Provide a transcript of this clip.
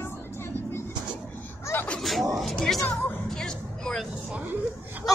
Oh, here's more of the farm.